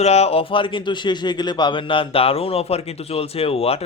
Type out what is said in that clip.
Offer কিন্তু শেষ হয়ে গেলে পাবেন না, দারুণ অফার কিন্তু চলছে। ওয়াটার।